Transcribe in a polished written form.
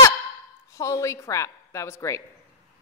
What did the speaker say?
Holy crap, that was great.